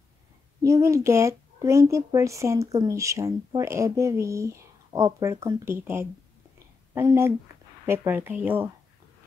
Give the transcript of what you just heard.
You will get 20% commission for every offer completed pag nag-refer kayo.